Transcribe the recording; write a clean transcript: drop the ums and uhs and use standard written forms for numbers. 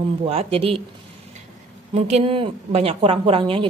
Membuat, jadi mungkin banyak kurang-kurangnya.